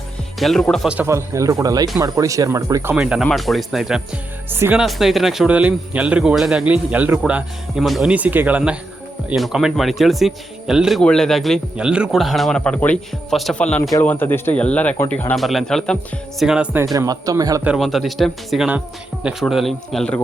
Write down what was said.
ಎಲ್ಲರೂ ಕೂಡ first of all ಎಲ್ಲರೂ ಕೂಡ ಲೈಕ್ ಮಾಡ್ಕೊಳ್ಳಿ, ಶೇರ್ ಮಾಡ್ಕೊಳ್ಳಿ, ಕಮೆಂಟನ್ನು ಮಾಡ್ಕೊಳ್ಳಿ ಸ್ನೇಹಿತರೆ. ಸಿಗೋಣ ಸ್ನೇಹಿತರೆ ನೆಕ್ಸ್ಟ್ ವಿಡಿಯೋದಲ್ಲಿ. ಎಲ್ರಿಗೂ ಒಳ್ಳೆಯದಾಗಲಿ. ಎಲ್ಲರೂ ಕೂಡ ನಿಮ್ಮೊಂದು ಅನಿಸಿಕೆಗಳನ್ನು ಏನು ಕಮೆಂಟ್ ಮಾಡಿ ತಿಳಿಸಿ. ಎಲ್ರಿಗೂ ಒಳ್ಳೆಯದಾಗಲಿ, ಎಲ್ಲರೂ ಕೂಡ ಹಣವನ್ನು ಪಡ್ಕೊಳ್ಳಿ. First of all ನಾನು ಕೇಳುವಂಥದ್ದು ಇಷ್ಟೇ, ಎಲ್ಲರ ಅಕೌಂಟಿಗೆ ಹಣ ಬರಲಿ ಅಂತ ಹೇಳ್ತಾ ಸಿಗೋಣ ಸ್ನೇಹಿತರೆ. ಮತ್ತೊಮ್ಮೆ ಹೇಳ್ತಾ ಇರುವಂಥದ್ದು ಇಷ್ಟೇ, ಸಿಗೋಣ ನೆಕ್ಸ್ಟ್ ವಿಡಿಯೋದಲ್ಲಿ. ಎಲ್ರಿಗೂ.